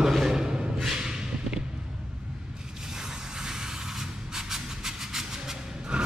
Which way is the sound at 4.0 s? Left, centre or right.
Centre.